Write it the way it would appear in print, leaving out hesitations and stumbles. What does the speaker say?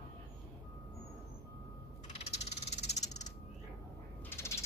(no speech)